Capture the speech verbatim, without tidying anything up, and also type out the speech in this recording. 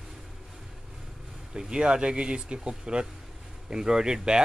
तो ये आ जाएगी जी इसकी खूबसूरत एम्ब्रॉयडर्ड बैक।